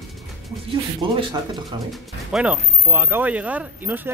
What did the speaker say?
Oh, tío, ¿te puedo besar, que te? Bueno, pues acabo de llegar y no sé.